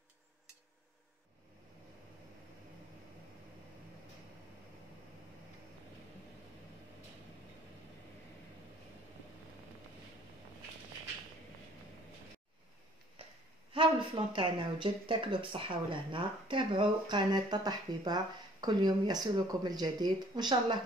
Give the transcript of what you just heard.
هاو ال flan تاعنا وجد، تاكلوا بصحة ولهنا. تابعوا قناة طاطا حبيبة، كل يوم يصلكم الجديد وان شاء الله.